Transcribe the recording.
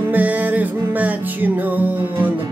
Met his match, you know, on the